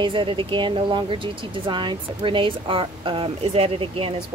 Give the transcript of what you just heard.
At It Again, no longer GT Designs. Renee's art is at it again as well.